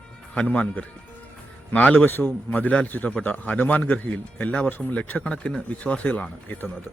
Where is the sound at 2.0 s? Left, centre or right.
Left.